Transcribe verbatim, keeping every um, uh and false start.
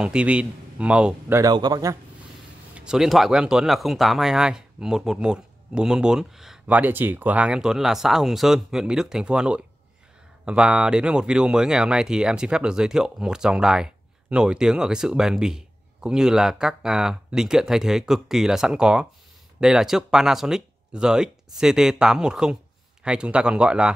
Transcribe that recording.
Ti vi màu đời đầu các bác nhé. Số điện thoại của em Tuấn là không tám hai hai một một một bốn bốn bốn và địa chỉ cửa hàng em Tuấn là xã Hùng Sơn, huyện Mỹ Đức, thành phố Hà Nội. Và đến với một video mới ngày hôm nay thì em xin phép được giới thiệu một dòng đài nổi tiếng ở cái sự bền bỉ cũng như là các à, linh kiện thay thế cực kỳ là sẵn có. Đây là chiếc Panasonic R X C T tám một không hay chúng ta còn gọi là